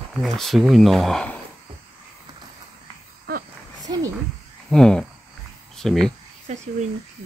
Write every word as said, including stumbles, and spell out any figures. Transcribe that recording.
うわ、すごいな。あ、セミ？うん。セミ？久しぶりに。